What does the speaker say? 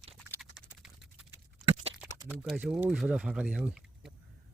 নৌকা এসে ওই সোজা ফাঁকা দিয়ে ওই।